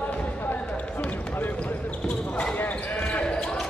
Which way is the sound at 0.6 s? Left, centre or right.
Left.